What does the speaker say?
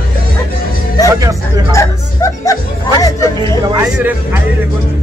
Are you recording?